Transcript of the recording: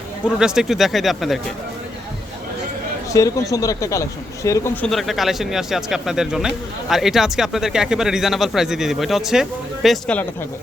পুরো ড্রেসটা একটু দেখাই দিই আপনাদেরকে। সেরকম সুন্দর একটা কালেকশন, সেরকম সুন্দর একটা কালেকশন নিয়ে আসছি আজকে আপনাদের জন্য। আর এটা আজকে আপনাদেরকে একেবারে রিজনেবল প্রাইসে দিয়ে দিব। এটা হচ্ছে পেস্ট কালারটা থাকবে।